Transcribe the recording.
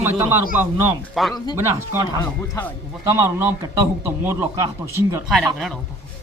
તમારું પાછું નામ બનાસકાંઠામાં. તમારું નામ કે ટહુક તો મોરલો કાહતો સિંગર. ફાયદા હેડો.